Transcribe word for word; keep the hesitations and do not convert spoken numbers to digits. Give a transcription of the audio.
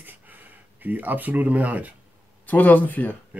Die absolute Mehrheit. zweitausendvier.